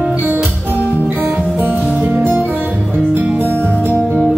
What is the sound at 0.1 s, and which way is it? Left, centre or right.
Music, right.